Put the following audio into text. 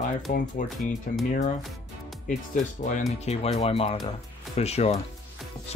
iPhone 14 to mirror its display on the KYY monitor for sure.